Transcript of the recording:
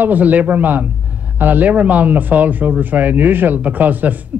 Was a Labour man, and a Labour man on the Falls Road was very unusual because the